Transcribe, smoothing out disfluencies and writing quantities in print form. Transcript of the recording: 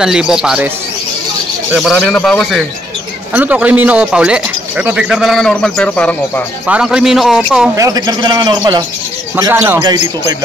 1,000 pares. Eh, marami na nabawas eh. Ano to, Crimino Opa uli? Ito, declare na lang na normal pero parang opa. Parang Crimino Opa oh. Pero declare ko na lang na normal ah. Magkano? Mag-ID 25.